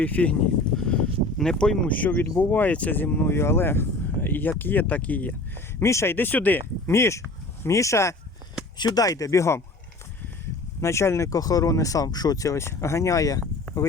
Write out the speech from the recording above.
Фігні. Не пойму, що відбувається зі мною, але як є, так і є. Міша, йди сюди. Міш, Міша, сюди йди, бігом. Начальник охорони сам в шоці ось ганяє.